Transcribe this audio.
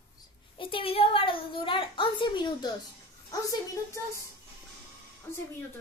Este video va a durar 11 minutos. 11 minutos. 11 minutos.